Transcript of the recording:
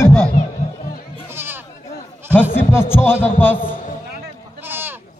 Khasi plus 6000 pass.